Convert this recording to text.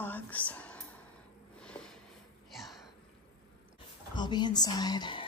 Dogs. Yeah. I'll be inside.